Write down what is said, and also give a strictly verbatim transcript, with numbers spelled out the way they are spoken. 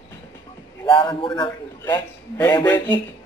Kailangan mo ng intense level kick.